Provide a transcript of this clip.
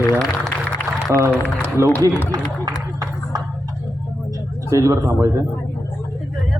या लौकिक स्टेजवर थांबायचं.